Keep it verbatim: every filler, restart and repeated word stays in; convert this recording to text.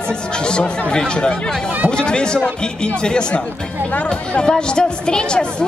Часов вечера. Будет весело и интересно. Вас ждет встреча с